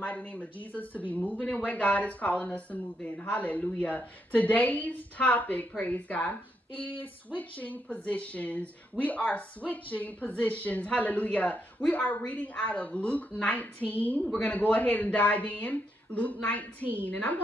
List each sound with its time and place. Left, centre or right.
0.0 s a woman's voice: left